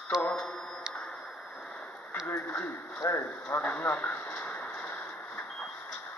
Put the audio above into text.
Stand 2-3. Hé, waar is NAC?